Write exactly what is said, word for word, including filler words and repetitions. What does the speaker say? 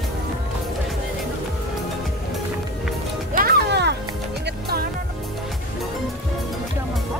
Lah, inget.